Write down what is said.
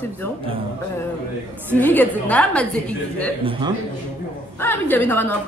Sibyo? Sinigeze, naramaze igihe. Bijya bintu abantu.